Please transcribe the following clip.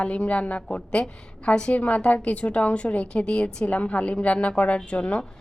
হালিম রান্না করতে। খাসির মাথার কিছুটা অংশ রেখে দিয়েছিলাম হালিম রান্না করার জন্য।